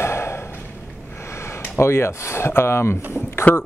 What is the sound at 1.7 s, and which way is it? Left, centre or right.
Speech, left.